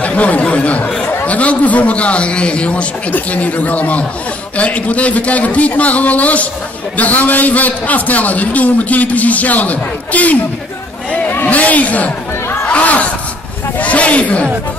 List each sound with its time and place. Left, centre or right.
0.0 s a man's voice: left
11.2 s a sound: left
13.7 s speech: left